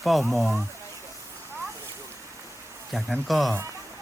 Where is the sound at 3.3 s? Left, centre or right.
Centre.